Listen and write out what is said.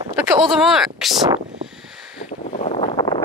Look at all the marks.